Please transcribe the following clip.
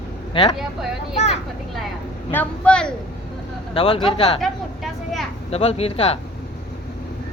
હે? બે ભાઈઓની એક એક પતંગ લાયા. ડબલ. ડબલ ફિરકા. મોટા મોટા છે. ડબલ ફિરકા.